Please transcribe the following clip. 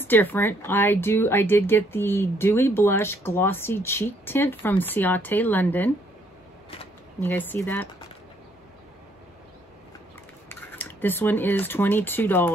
Different. I did get the Dewy Blush Glossy Cheek Tint from Ciate London. You guys see that? This one is $22.